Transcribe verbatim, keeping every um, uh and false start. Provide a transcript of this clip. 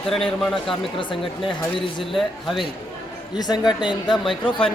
ಇತರ ನಿರ್ಮಾಣ ಕಾರ್ಮಿಕರ ಸಂಘಟನೆ, ಹಾವೇರಿ ಜಿಲ್ಲೆ, ಹಾವೇರಿ. ಈ ಸಂಘಟನೆಯಿಂದ ಮೈಕ್ರೋ.